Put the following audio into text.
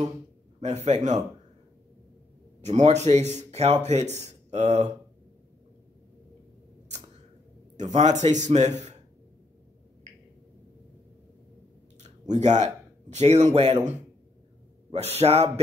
Matter of fact, no. Ja'Marr Chase, Kyle Pitts, DeVonta Smith. We got Jaylen Waddle, Rashod.